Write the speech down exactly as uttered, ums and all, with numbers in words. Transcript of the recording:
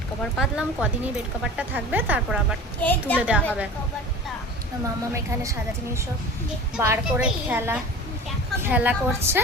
Cover পাতলাম, কদিনই bed কভারটা থাকবে, তারপর আবার তুলে দেওয়া হবে। মামাম এখানে সাজা জিনিস সব বার করে খেলা খেলা করছে।